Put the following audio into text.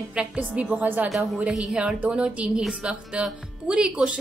Practice भी बहुत ज़्यादा हो रही है और दोनों टीम ही इस वक्त पूरी कोशिश।